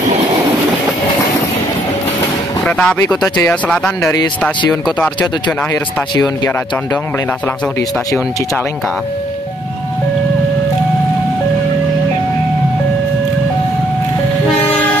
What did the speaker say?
Kereta api Kutojaya Selatan dari Stasiun Kutoarjo tujuan akhir Stasiun Kiara Condong melintas langsung di Stasiun Cicalengka.